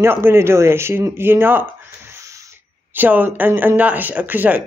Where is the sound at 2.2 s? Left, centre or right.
Right.